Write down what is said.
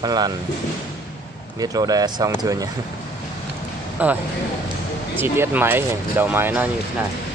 Lằn biết rô xong chưa nhỉ? Rồi, chi tiết máy thì đầu máy nó như thế này.